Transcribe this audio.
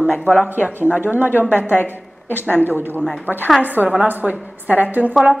Meg valaki, aki nagyon-nagyon beteg, és nem gyógyul meg. Vagy hányszor van az, hogy szeretünk valakit,